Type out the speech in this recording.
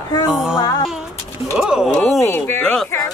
Wow. Oh, look.